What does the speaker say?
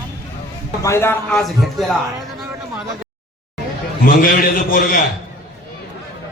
मैदान आज घेतलेला आहे. मंगळवेढ्याचं पोरगा.